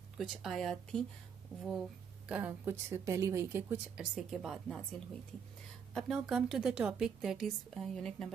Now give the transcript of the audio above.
कुछ आयात थी, वो कुछ पहली वही के कुछ अरसे के बाद नाजिल हुई थी। अब now come to the topic, that is unit number।